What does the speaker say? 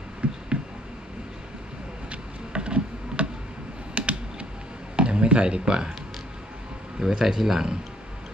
ยังไม่ใส่ดีกว่า เดี๋ยวไว้ใส่ที่หลัง